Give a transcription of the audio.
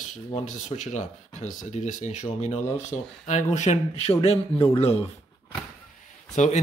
Wanted to switch it up because Adidas ain't showing me no love, so I ain't gonna show them no love. So in